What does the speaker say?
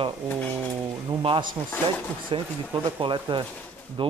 No máximo 7% de toda a coleta do